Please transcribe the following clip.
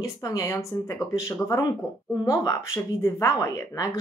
Niespełniającym tego pierwszego warunku. Umowa przewidywała jednak,